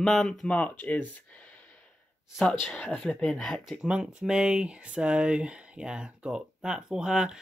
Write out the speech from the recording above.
Month. March is such a flipping hectic month for me, so yeah, got that for her.